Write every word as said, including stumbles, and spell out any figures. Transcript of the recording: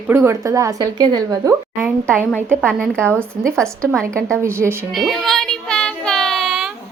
ఎప్పుడు కొడుతుందో అసలుకే తెలియదు. అండ్ టైం అయితే పన్నెండు కావస్తుంది. ఫస్ట్ మణికంఠ విష్ చేసిండు.